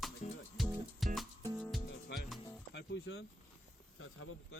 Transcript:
자, 발 포지션. 자, 잡아볼까요?